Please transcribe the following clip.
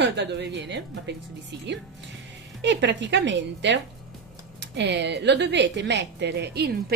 da dove viene, ma penso di sì. E praticamente lo dovete mettere in un